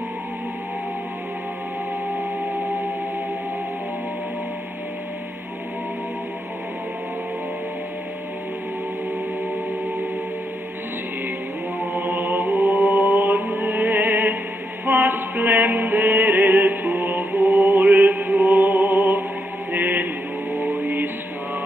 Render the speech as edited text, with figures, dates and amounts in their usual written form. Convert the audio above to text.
Signore, fa splendere il tuo volto e noi.